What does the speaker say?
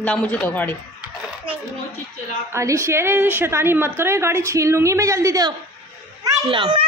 ला मुझे दो गाड़ी। अली शेर शैतानी मत करो, ये गाड़ी छीन लूंगी मैं, जल्दी दो। लाओ।